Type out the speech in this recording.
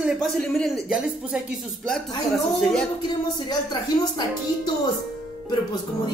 Pásenle, miren, ya les puse aquí sus platos para su cereal. No queremos cereal, trajimos taquitos. Pero pues como